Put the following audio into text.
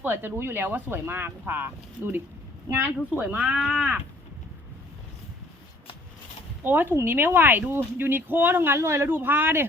เปิดจะรู้อยู่แล้วว่าสวยมากลูกค้าดูดิ งานคือสวยมาก โอ้ยถุงนี้ไม่ไหวดู Uniqlo ทั้งนั้นเลยแล้วดูผ้าดิ